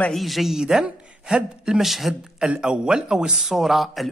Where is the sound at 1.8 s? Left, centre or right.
Centre.